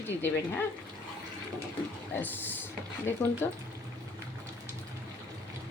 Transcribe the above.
দিয়ে দেবেন। হ্যাঁ, ব্যাস, দেখুন তো।